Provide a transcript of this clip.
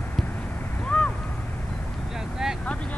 Good job, Zach.